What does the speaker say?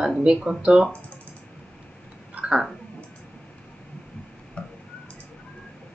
להדביק אותו כאן.